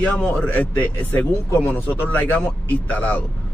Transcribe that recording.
Según como nosotros la hayamos instalado.